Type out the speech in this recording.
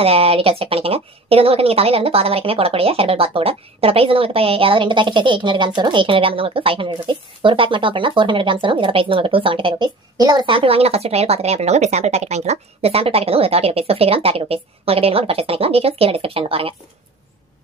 அந்த details check பண்ணிக்கோங்க. இது வந்து உங்களுக்கு நீங்கள் தலையில இருந்து பாதம் வரைக்குமே போடக்கூடிய ஹெர்பல் பாத் பவுடர். இதோட பிரைஸ் வந்து உங்களுக்கு இப்போ ஏதாவது ரெண்டு பேக்கெட் சேர்த்து 800 கிராம்ஸ் வரும். 800 கிராம் வந்து உங்களுக்கு 500 ருபீஸ். ஒரு பேக் மட்டும் அப்படின்னா 400 கிராம்ஸ் வரும். இதோட பிரைஸ் உங்களுக்கு 275 ருபீஸ். இல்ல ஒரு சாம்பிள் வாங்கி நான் ஃபர்ஸ்ட் ட்ரையல் பார்த்துக்கிறேன் அப்படின்னா இப்படி சாம்பிள் பேக்கெட் வாங்கிக்கலாம். இந்த சாம்பிள் பேக்கெட் வந்து உங்களுக்கு 30 rupees, 50 gram 30 rupees. உங்களுக்கு எப்படி வேணுமோ பர்ச்சேஸ் பண்ணிக்கலாம். டீடைல்ஸ் கீழே டிஸ்கிரிப்ஷன்ல பாருங்க.